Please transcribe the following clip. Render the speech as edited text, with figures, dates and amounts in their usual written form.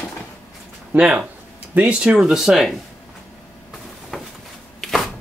Now, these two are the same.